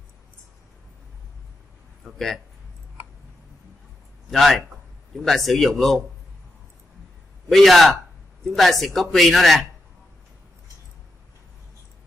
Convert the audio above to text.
Ok. Rồi, chúng ta sử dụng luôn. Bây giờ chúng ta sẽ copy nó ra.